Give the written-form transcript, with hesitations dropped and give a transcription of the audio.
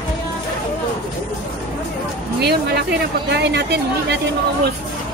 Ngayon, malaki ng pagkain natin. Hindi natin maubos.